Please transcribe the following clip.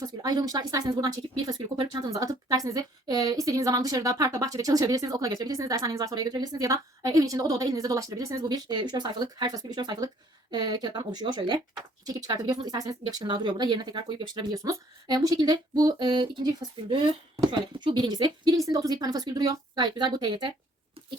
Fasikül ayrılmışlar. İsterseniz buradan çekip bir fasikülü koparıp çantanıza atıp dersinizi istediğiniz zaman dışarıda, parkta, bahçede çalışabilirsiniz. Okula götürebilirsiniz. Dershaneniz varsa oraya götürebilirsiniz ya da evin içinde oda oda elinizde dolaştırabilirsiniz. Bu bir 3-4 sayfalık, her fasikül 3-4 sayfalık kağıttan oluşuyor. Şöyle çekip çıkartabiliyorsunuz. İsterseniz yapışkan daha duruyor burada. Yerine tekrar koyup yapıştırabiliyorsunuz. Bu şekilde bu ikinci fasiküldü. Şöyle şu birincisi. Birincisinde 37 tane fasikül duruyor. Gayet güzel. Bu TYT.